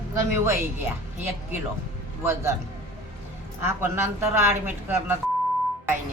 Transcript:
कमी वय गया 1 किलो वजन. आपण नंतर ॲडमिट करणं.